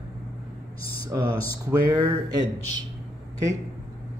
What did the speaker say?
square edge. Okay.